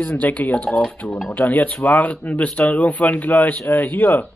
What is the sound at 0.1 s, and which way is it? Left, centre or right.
Speech, left.